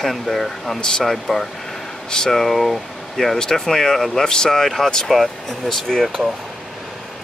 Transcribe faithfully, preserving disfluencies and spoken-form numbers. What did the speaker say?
There on the sidebar. So yeah, there's definitely a, a left side hotspot in this vehicle.